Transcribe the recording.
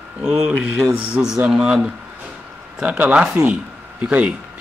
Ô, Jesus amado. Sai pra lá, fi. Fica aí.